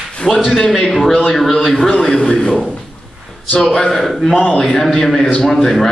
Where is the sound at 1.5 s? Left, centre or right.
Centre.